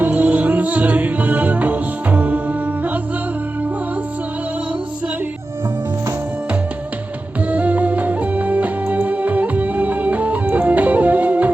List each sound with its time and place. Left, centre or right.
0.0 s music: right
7.5 s music: right